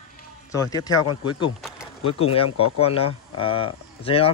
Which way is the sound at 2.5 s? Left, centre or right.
Left.